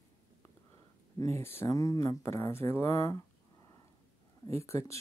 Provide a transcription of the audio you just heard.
Не съм направила и качила.